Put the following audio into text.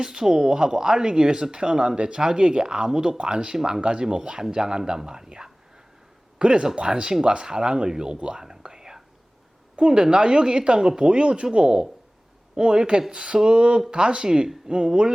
있어 하고 알리기 위해서 태어났는데 자기에게 아무도 관심 안 가지면 환장한단 말이야. 그래서 관심과 사랑을 요구하는 거야. 그런데 나 여기 있다는 걸 보여주고 이렇게 쓱 다시 원래.